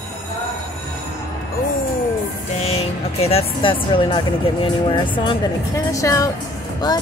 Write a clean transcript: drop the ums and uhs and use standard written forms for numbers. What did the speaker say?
Oh, dang. Okay, that's really not going to get me anywhere. So I'm going to cash out. But